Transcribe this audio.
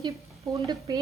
இஞ்சி பூண்டு.